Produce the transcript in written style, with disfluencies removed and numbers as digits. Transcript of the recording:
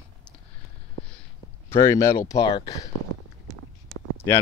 Prairie Meadow Park. Yeah,